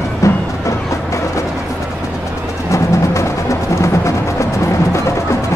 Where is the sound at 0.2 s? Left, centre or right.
Left.